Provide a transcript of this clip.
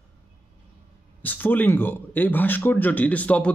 স্ফুলিঙ্গ এই ভাস্কর্যটির স্থপতি।